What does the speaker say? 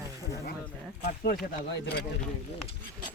పట్టుకోని చేత ఇద్దరు.